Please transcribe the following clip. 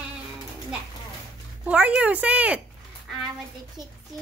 Who are you? Say it. I'm a the kitty.